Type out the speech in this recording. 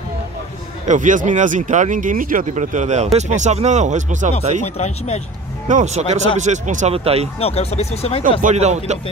Eu vi as meninas entrarem e ninguém mediu a temperatura dela. O responsável, não, o responsável tá aí? Se for entrar, a gente mede. Não, eu só quero saber se o responsável tá aí. Não, quero saber se você vai entrar. Não, pode dar um.